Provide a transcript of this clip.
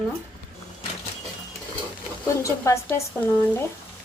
కొంచెం పసుపు వేసుకున్నామండి.